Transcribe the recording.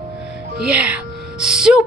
Yeah, super.